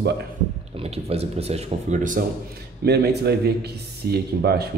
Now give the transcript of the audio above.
Bora. Vamos aqui fazer o processo de configuração. Primeiramente você vai ver que se aqui embaixo.